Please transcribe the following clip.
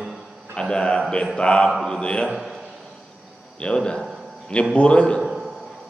Ada betap gitu ya. Ya udah, nyebur aja.